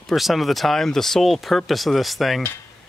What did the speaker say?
Of the time, the sole purpose of this thing